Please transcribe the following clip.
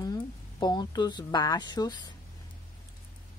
Pontos baixos.